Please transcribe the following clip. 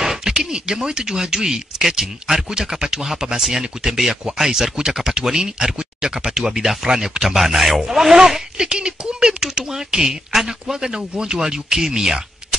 Lakini jamaa wetu juu hajui sketching, alikuja akapatiwa hapa basi, yani kutembea kwa ice, alikuja akapatiwa nini? Alikuja akapatiwa bidhaa fulani ya kutambaa nayo. Lakini kumbe mtoto wake anakuwaga na ugonjwa wa leukemia.